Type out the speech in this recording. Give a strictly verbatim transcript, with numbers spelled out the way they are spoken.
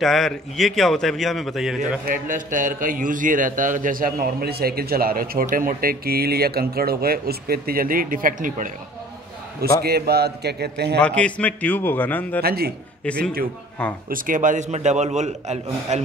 Tyre, ये क्या होता है भैया, हमें बताइएगा जरा। ट्रेडलेस टायर का यूज़ ये रहता है, जैसे आप नॉर्मली साइकिल चला रहे हो, छोटे मोटे कील या कंकड़ हो गए उस पर इतनी जल्दी डिफेक्ट नहीं पड़ेगा। उसके बाद क्या कहते हैं, बाकी इसमें ट्यूब होगा ना अंदर? हाँ जी, इसमें ट्यूब। हाँ। उसके बाद इसमें डबल वॉल।